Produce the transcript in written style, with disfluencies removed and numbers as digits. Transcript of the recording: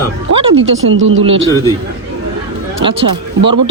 কয়টা দিতেছেন দুন্দুলের? আচ্ছা, বরবটি।